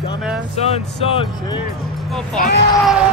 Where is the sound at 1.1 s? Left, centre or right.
Centre.